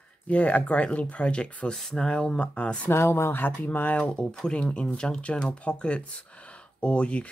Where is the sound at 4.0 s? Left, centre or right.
Centre.